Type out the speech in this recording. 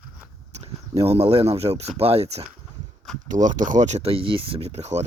В нього малина вже обсипається. Того, хто хоче, той їсть собі приходить.